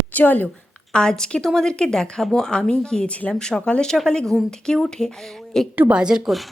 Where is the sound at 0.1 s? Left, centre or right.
Left.